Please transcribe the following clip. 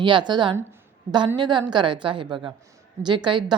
याचं दान धान्यदान करायचं आहे बघा. जे काही.